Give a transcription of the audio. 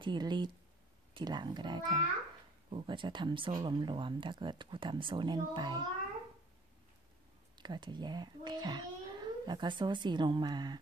ที่รีด ทีหลังก็ได้ค่ะครูก็จะทำโซ่หลวมๆถ้าเกิดครูทำโซ่แน่นไป ก็จะแยกค่ะ แล้วก็โซ่สี่ลงมา